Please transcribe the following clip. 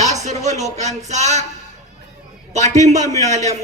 या सर्व लोकांचा पाठिंबा मिळाल्यामुळे.